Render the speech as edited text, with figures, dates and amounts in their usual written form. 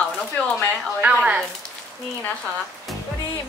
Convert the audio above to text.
น้องฟิวเอาไหมเอาไว้ เอาค่ะ ใส่เงินนี่นะคะ ดูดิ